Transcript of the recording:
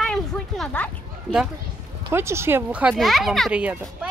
Жить на дачу? Да. Хочешь, я в выходные к вам приеду?